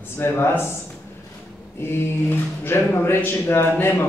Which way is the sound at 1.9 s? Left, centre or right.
Left.